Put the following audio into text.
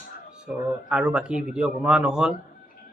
চ' আৰু বাকী ভিডিঅ' বনোৱা নহ'ল।